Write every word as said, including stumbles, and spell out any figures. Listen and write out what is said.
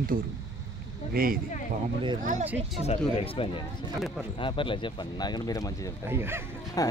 చింతూరు వే ఇది పాములేరు నుంచి చింతూరు. ఎక్స్ప్లెయిన్ చేయండి. పర్లేదు. ఆ, పర్లేదు, చెప్పండి. నాకంటే మీరే మంచిగా చెప్తారు. అయ్యా.